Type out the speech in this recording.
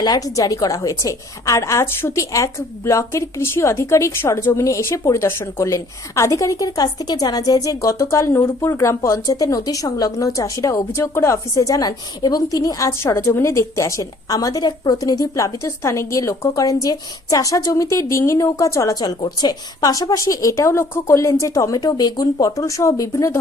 Alert জারি করা হয়েছে। আর আজ সুতি এক ব্লকের কৃষি আধিকারিক সরজমিনে এসে পরিদর্শন করলেন। আধিকারিকের কাছ থেকে জানা যায় যে গতকাল নূরপুর গ্রাম পঞ্চায়েতের নদী সংলগ্ন চাষিরা অভিযোগ করে অফিসে জানান এবং তিনি আজ সরজমিনে দেখতে আসেন। আমাদের এক প্রতিনিধি প্লাবিত স্থানে গিয়ে লক্ষ্য করেন যে চাষা জমিতে ডিঙি নৌকা চলাচল করছে। পাশাপাশি এটাও লক্ষ্য করলেন যে টমেটো, বেগুন, পটল সহ বিভিন্ন